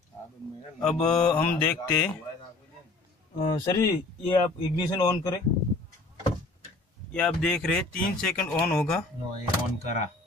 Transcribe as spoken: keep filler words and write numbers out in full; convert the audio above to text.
अब हम देखते हैं सर जी, ये आप इग्निशन ऑन करें। ये आप देख रहे हैं तीन सेकंड ऑन होगा। लो ये ऑन करा।